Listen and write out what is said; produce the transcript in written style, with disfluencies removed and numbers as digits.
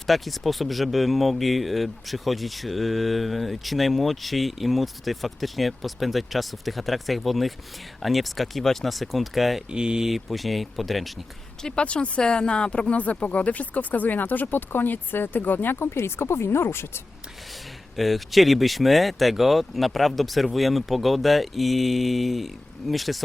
W taki sposób, żeby mogli przychodzić ci najmłodsi i móc tutaj faktycznie pospędzać czasu w tych atrakcjach wodnych, a nie wskakiwać na sekundkę i później podręcznik. Czyli patrząc na prognozę pogody, wszystko wskazuje na to, że pod koniec tygodnia kąpielisko powinno ruszyć. Chcielibyśmy tego, naprawdę obserwujemy pogodę i myślę sobie,